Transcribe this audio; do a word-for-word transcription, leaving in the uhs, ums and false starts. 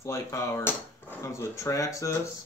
Flight Power. Comes with Traxxas.